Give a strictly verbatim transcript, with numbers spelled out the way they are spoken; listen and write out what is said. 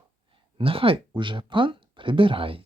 Нехай уже пан прибирається.